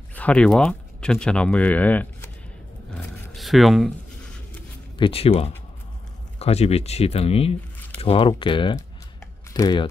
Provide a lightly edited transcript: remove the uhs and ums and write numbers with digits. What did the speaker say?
사리와 전체 나무의 수형 배치와 가지 배치 등이 조화롭게 되어야.